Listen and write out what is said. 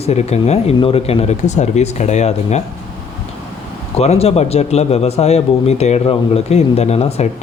இருக்குங்க. இன்னொரு கிணறுக்கு சர்வீஸ் கிடையாதுங்க. குறைஞ்ச பட்ஜெட்டில் விவசாய பூமி தேடுறவங்களுக்கு இந்த நிலம் செட்.